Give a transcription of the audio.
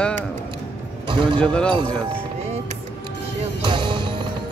Yoncaları alacağız. Evet. Bir şey alacağız.